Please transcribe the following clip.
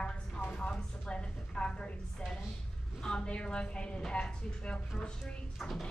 Hours on August 11th at 5:30 to 7. They are located at 212 Pearl Street.